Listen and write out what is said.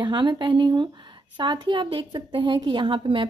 यहाँ मैं पहनी हूँ। साथ ही आप देख सकते हैं कि यहाँ पे मैं